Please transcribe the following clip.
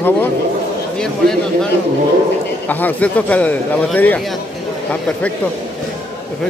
Favor. Javier Moreno Alfaro. Ajá, usted toca la batería. Ah, perfecto.